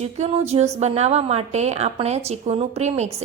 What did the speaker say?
ચીકુનું juice બનાવવા માટે આપણે ચીકુનું પ્રીમિક્સ.